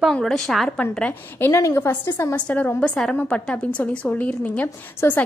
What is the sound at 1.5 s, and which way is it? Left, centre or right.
Speech, left.